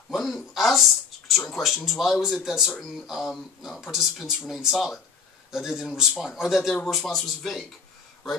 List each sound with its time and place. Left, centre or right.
0.1 s speech: centre